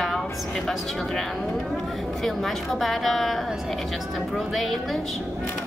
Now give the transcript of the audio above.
Because children feel much more better, they just improve their English.